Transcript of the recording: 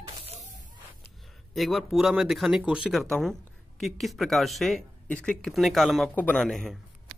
एक बार पूरा मैं दिखाने की कोशिश करता हूँ कि किस प्रकार से इसके कितने कॉलम आपको बनाने हैं।